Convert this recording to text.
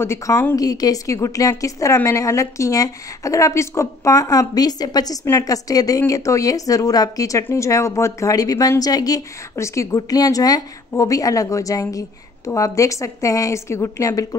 दिखाऊंगी कि इसकी गुठलियाँ किस तरह मैंने अलग की हैं। अगर आप इसको 20 से 25 मिनट का स्टे देंगे तो ये ज़रूर आपकी चटनी जो है वो बहुत गाढ़ी भी बन जाएगी और इसकी गुठलियाँ जो हैं वो भी अलग हो जाएंगी। तो आप देख सकते हैं इसकी गुठलियाँ बिल्कुल।